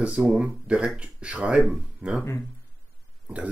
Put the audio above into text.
Person direkt schreiben. Ne? Das